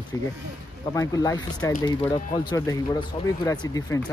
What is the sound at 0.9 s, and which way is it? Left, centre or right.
Speech, centre.